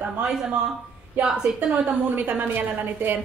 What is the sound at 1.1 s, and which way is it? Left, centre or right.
A woman's voice, right.